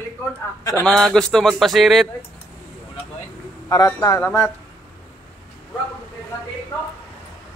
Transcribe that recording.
Sa mga gusto magpasirit. Arat na, salamat.